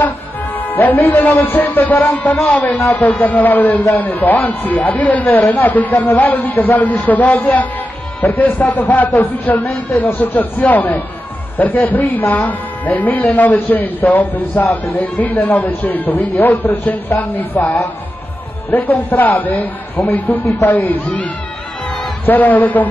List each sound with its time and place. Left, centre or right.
0.6 s a man's voice: left
18.8 s a man's voice: left
20.4 s a man's voice: left
20.8 s a man's voice: left